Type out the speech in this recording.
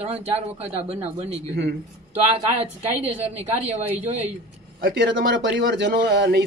3-4 વખત આ બનાવ બની ગયો, તો આ કાયદેસરની કાર્યવાહી જોઈએ. અત્યારે તમારા પરિવારજનો નહીં.